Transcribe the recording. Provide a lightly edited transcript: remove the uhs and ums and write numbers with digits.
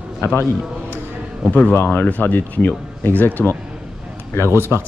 À Paris. On peut le voir, hein, le fardier de Cugnot. Exactement. La grosse partie.